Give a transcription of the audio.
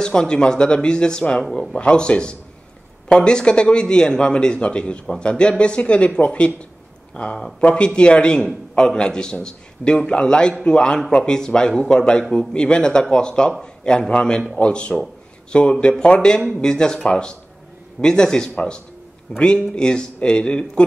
Consumers, that are business houses. For this category, the environment is not a huge concern. They are basically profiteering organizations. They would like to earn profits by hook or by crook, even at the cost of environment also. So for them, business first. Business is first. Green is could